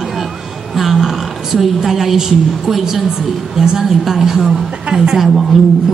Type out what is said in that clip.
了。那所以大家也许过一阵子，两三个礼拜以后，可以在网络。